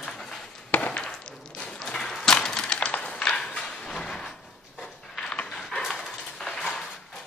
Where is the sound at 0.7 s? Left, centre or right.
Left.